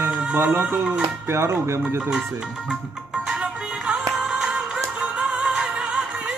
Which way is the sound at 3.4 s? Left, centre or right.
Centre.